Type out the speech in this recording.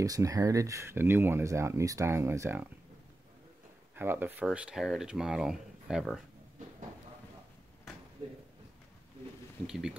Davidson Heritage, the new one is out, new styling is out. How about the first Heritage model ever? I think you'd be